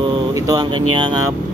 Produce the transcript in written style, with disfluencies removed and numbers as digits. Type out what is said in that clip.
Ito ang kanyang